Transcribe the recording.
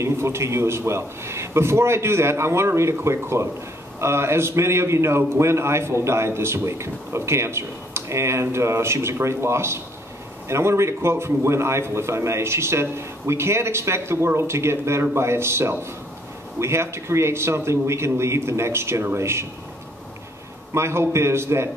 Meaningful to you as well. Before I do that, I want to read a quick quote. As many of you know, Gwen Ifill died this week of cancer, and she was a great loss. And I want to read a quote from Gwen Ifill, if I may. She said, "We can't expect the world to get better by itself. We have to create something we can leave the next generation." My hope is that